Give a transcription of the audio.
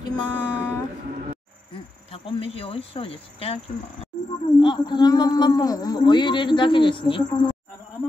きまーす。うん、タコ飯美味しそうです。いただきます。あ、そのまんまもうお湯入れるだけですね。